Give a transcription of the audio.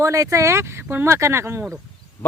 बोलायचं आहे, पण मका नका मोडू.